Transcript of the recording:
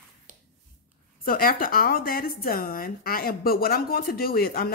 So after all that is done, but what I'm going to do is I'm